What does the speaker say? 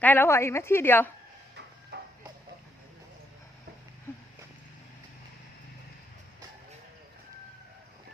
ใกล้แล้วพ่ออีกนาทีเดียว